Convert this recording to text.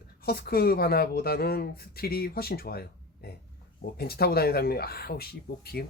허스크바나보다는 스틸이 훨씬 좋아요. 예. 뭐 벤츠 타고 다니는 사람이 아우 씨 뭐 BM.